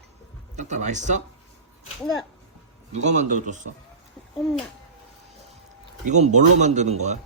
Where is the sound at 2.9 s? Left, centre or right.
Right.